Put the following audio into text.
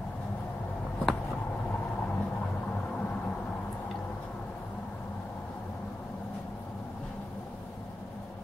(no speech)